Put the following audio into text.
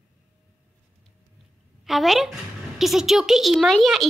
A ver, que se choque Himalia y